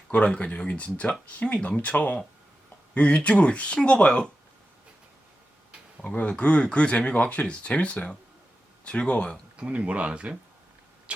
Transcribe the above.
그러니까 여긴 진짜 힘이 넘쳐. 이쪽으로 흰 거 봐요. 그래서 그 재미가 확실히 있어. 재밌어요. 즐거워요. 부모님 뭐라 안 하세요?